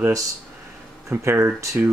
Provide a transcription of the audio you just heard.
This compared to